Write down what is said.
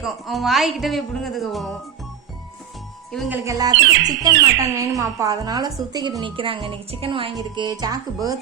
அவன் வாய்க்கிட்ட போய் பிடுங்கிறதுக்கு போவோம். இவங்களுக்கு எல்லாத்துக்கும் சிக்கன் மட்டன் வேணுமாப்பா, அதனால சுத்திக்கிட்டு நிக்கிறாங்க. இன்னைக்கு சிக்கன் வாங்கியிருக்கு. சாக்கு.